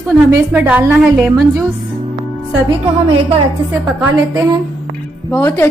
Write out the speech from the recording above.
हमें इसमें डालना है लेमन जूस। सभी को हम एक बार अच्छे से पका लेते हैं। बहुत ही।